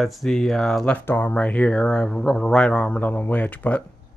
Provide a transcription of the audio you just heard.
That's the left arm right here, or the right arm, I don't know which, but.